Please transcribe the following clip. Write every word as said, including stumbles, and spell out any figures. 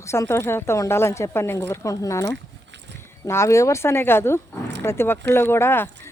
సంతోషాలతో ఉండాలని చెప్పని నేను కోరుకుంటున్నాను. నా వ్యూవర్స్ అనే కాదు, ప్రతి ఒక్కళ్ళు కూడా.